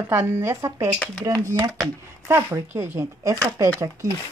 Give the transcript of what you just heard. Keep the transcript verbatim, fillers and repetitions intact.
Tá nessa pet grandinha aqui. Sabe por quê, gente? Essa pet aqui,